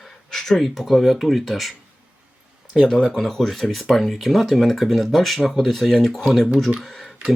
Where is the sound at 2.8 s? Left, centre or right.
Centre.